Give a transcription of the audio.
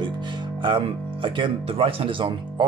Again, the right hand is on.